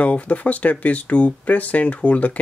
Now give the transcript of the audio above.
Now the first step is to press and hold the